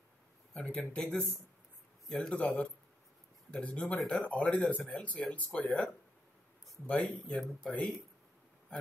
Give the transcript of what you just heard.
And we can take this L to the other, that is numerator, already there is an L, so L square by n pi.